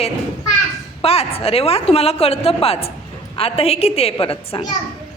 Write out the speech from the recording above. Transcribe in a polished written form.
5. अरे वा, तुम्हाला कळतं 5. आता हे किती आहे परत सांगा.